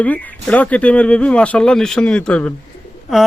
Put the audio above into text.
Baby, এটাও কেটিএমের baby, মাশাল্লাহ নিঃসন্দেহে নিতে পারবেন।